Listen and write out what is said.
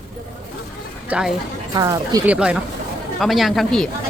จ่ายค่าพริกเรียบร้อยเนาะ เอามาย่างทางพี้